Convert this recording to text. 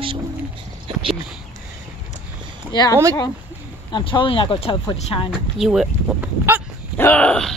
Yeah, I'm totally not going to teleport to China. You will.